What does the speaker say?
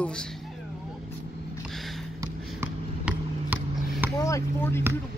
More like 42 to